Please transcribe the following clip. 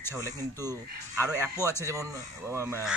ইচ্ছা হলে। কিন্তু আরও অ্যাপও আছে, যেমন।